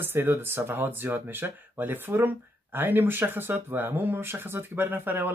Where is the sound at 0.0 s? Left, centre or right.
Right.